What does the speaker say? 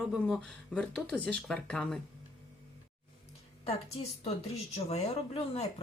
Робимо вертуту зі шкварками. Так, тісто дріжджове я роблю.